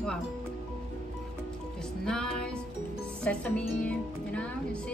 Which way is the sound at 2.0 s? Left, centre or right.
Centre.